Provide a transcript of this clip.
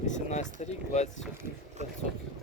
18 рік, 21 500.